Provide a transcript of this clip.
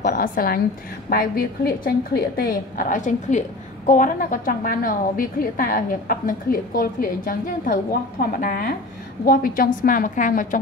គាត់អត់ស្រឡាញ់បែបវាក្លៀកចេញក្លៀកទេអត់ឲ្យចេញក្លៀកគាត់ណាគាត់ចង់បានវាក្លៀកតែឲ្យរៀងអឹបនឹងក្លៀកគល់ក្លៀកអញ្ចឹងយើងត្រូវវាស់ធម្មតាវាស់ពីចុងស្មាមកខាងមកចុង។